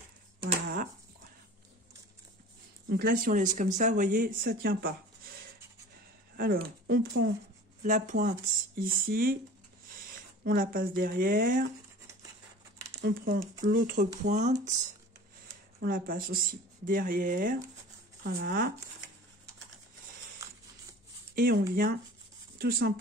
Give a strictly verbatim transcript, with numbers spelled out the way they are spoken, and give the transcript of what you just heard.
Voilà. Donc là, si on laisse comme ça, vous voyez, ça tient pas. Alors, on prend la pointe ici, on la passe derrière, on prend l'autre pointe, on la passe aussi derrière, voilà. Et on vient tout simplement.